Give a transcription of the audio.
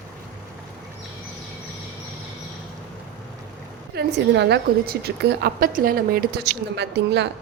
Friends, இது நல்லா கொதிச்சிட்ருக்கு. அப்பத்தில் நம்ம எடுத்து வச்சுருந்தோம் பார்த்தீங்களா,